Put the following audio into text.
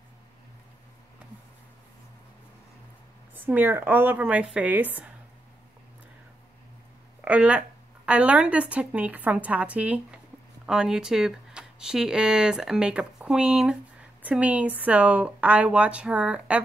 Smear it all over my face. I learned this technique from Tati on YouTube. She is a makeup queen to me, so I watch her.